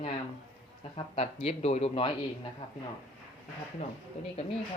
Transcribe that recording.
งามนะครับ ตัดเย็บโดยโดมน้อยเองนะครับ พี่น้องนะครับพี่น้องตัวนี้ก็มีครับ